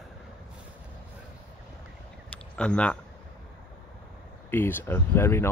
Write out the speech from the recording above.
And that is a very